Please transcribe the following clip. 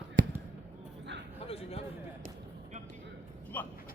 한명 준비, 한 명 준비.